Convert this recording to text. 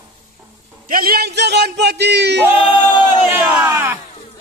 तेलियांचा Ganpati.